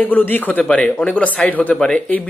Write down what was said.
অনেকগুলো দিক হতে পারে, অনেকগুলো সাইড হতে পারে। এই।